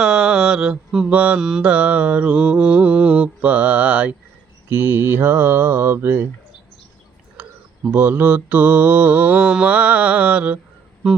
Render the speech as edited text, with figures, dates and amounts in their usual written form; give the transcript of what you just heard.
বান্দার উপায় কি হবে, বলো তোমার।